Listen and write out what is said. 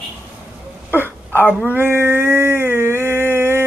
Abri.